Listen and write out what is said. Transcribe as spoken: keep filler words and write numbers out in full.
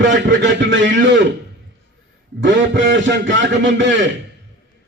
Contractor కట్టిన ఇల్లు గృహప్రవేశం కాకముందే.